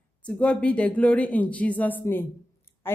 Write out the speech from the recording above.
To God be the glory in Jesus' name.